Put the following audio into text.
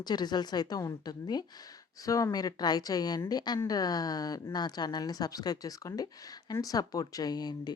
మంచి రిజల్ట్స్ అయితే ఉంటుంది. సో, మీరు ట్రై చేయండి. అండ్ నా ఛానల్ని సబ్స్క్రైబ్ చేసుకోండి అండ్ సపోర్ట్ చేయండి.